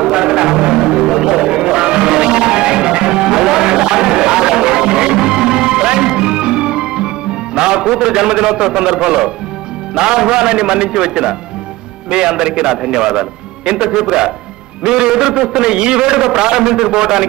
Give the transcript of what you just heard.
నా కూతురు జన్మదినోత్సవ సందర్భంలో నా ఆహ్వానాన్ని మన్నించి వచ్చిన మీ అందరికీ నా ధన్యవాదాలు. ఇంతసేపుగా మీరు ఎదురు చూస్తున్న ఈ వేడుక ప్రారంభించకపోవటానికి.